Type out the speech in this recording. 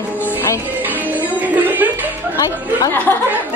Ay. Ay, ay.